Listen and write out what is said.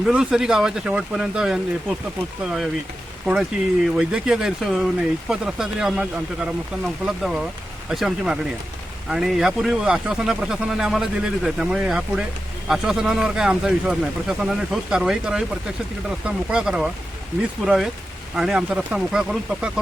Ambulance तरी गावाच्या शेवटपर्यंत पोचता पोचता यावी, कोणाची वैद्यकीय गैरसोय होऊ नये, इतपत रस्ता तरी आमच्या ग्रामस्थांना उपलब्ध व्हावा अशी आमची मागणी आहे. आणि यापूर्वी आश्वासनं प्रशासनाने आम्हाला दिलेलीच आहे, त्यामुळे ह्यापुढे आश्वासनांवर काय आमचा विश्वास नाही. प्रशासनाने ठोस कारवाई करावी, प्रत्यक्ष तिकडे रस्ता मोकळा करावा, मीच पुरावेत आणि आमचा रस्ता मोकळा करून पक्का.